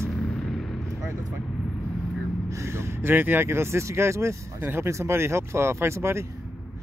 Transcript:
All right, that's fine. Here you go. Is there anything I can assist you guys with in helping somebody help find somebody?